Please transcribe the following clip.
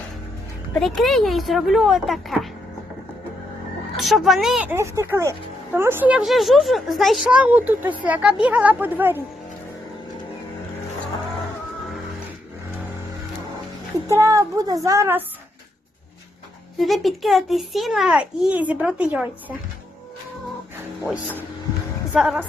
Прикрию і зроблю отаке, щоб вони не втекли. Тому що я вже жужу знайшла отут ось, яка бігала по дворі. І треба буде зараз сюди підкидати сіна і зібрати яйця. Ось. Зараз.